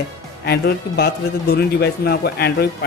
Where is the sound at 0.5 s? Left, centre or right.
Left.